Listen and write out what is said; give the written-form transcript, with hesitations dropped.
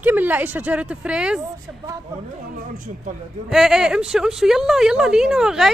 بنلاقي شجرة فريز. يلا امشوا نطلع. إيه إيه امشوا امشوا، يلا يلا لينو.